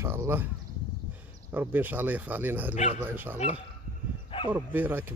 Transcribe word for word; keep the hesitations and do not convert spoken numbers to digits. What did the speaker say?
شاء الله ربي ان شاء الله يرفع علينا هذا الوباء ان شاء الله، وربي راه.